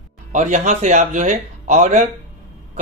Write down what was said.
और यहाँ से आप जो है ऑर्डर।